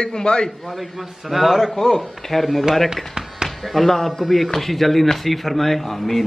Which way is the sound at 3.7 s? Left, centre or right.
Centre.